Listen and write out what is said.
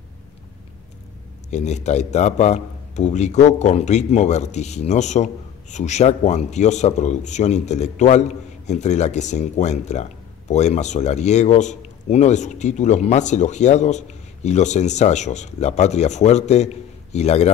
En esta etapa publicó con ritmo vertiginoso su ya cuantiosa producción intelectual, entre la que se encuentra Poemas Solariegos, uno de sus títulos más elogiados, y los ensayos La Patria Fuerte y La